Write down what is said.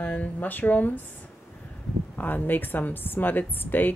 And mushrooms, and make some smothered steak.